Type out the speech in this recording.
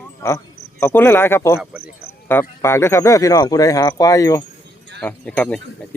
เอา ขอบคุณหลายๆ ครับผม ครับ สวัสดีครับ ครับ ฝากด้วยครับเด้อพี่น้องผู้ใดหาควายอยู่ อ่ะ นี่ครับนี่